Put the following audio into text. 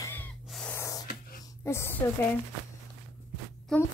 This is okay.